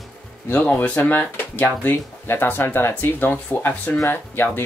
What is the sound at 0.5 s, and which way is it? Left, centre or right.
Speech, left.